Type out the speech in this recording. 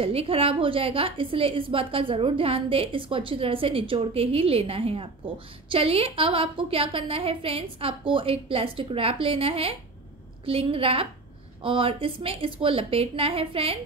जल्दी ख़राब हो जाएगा, इसलिए इस बात का ज़रूर ध्यान दें, इसको अच्छी तरह से निचोड़ के ही लेना है आपको। चलिए अब आपको क्या करना है फ्रेंड्स, आपको एक प्लास्टिक रैप लेना है, क्लिंग रैप, और इसमें इसको लपेटना है फ्रेंड्स।